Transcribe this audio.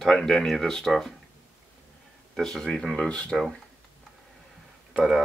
Tightened any of this stuff. This is even loose still. But